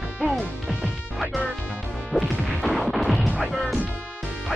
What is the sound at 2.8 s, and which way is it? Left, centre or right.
Smash, centre.